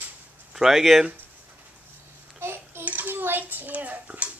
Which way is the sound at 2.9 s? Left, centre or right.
Right.